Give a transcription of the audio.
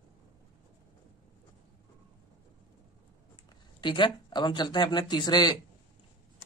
ठीक है, अब हम चलते हैं अपने तीसरे।